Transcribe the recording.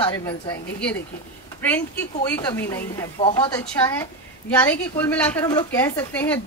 सारे मिल जाएंगे। ये देखिए प्रिंट की कोई कमी नहीं है, बहुत अच्छा है। यानी कि कुल मिलाकर हम लोग कह सकते हैं।